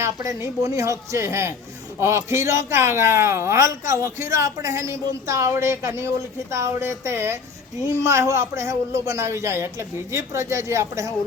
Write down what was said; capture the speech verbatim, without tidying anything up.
આપણે નહીં બોની હક છે હે. અખીરો કા હલકા અખીરો આપણે હે નહીં બોલતા આવડે કે નહીં ઓળખીતા આવડે, તે ટીમમાં હો આપણે હે ઉલ્લુ બનાવી જાય. એટલે બીજી પ્રજા જે આપણે હે.